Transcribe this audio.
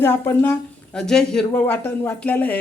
आपण ना जे हिरवं वाटण वाटलेलं आहे.